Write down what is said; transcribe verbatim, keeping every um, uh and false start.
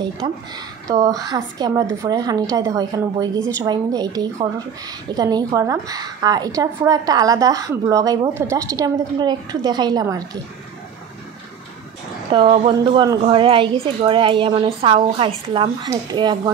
যাইতাম। তো আজকে আমরা দুপুরের খানিটাই দেখো এখানে বই গেছি সবাই মিলে, এটাই কর এখানেই করলাম। আর এটার পুরো একটা আলাদা ব্লগ আইব, তো জাস্ট এটার মধ্যে তোমরা একটু দেখাইলাম আর কি। তো বন্ধুগণ ঘরে আই গেছি, ঘরে আইয়া মানে চাও খাইছিলাম এক।